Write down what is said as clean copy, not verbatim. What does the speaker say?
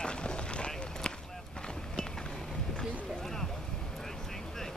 Ready? Last one up. Ready? Same thing.